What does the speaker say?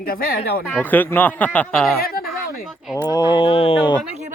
กาแฟเจ้านี่ โอ้คึกเนาะ เฮ็ดนั่นเจ้านี่ โอ้ เจ้าเบิ่งในคลิป